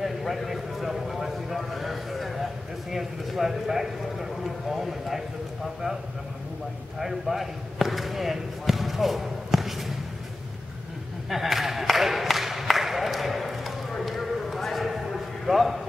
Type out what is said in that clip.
Right next to his elbow. Everybody see that? This hand's gonna slide the back, so I start moving bone, the knife doesn't pop out. And I'm gonna move my entire body and poke. Drop.